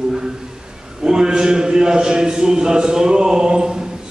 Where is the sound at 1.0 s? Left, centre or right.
Centre.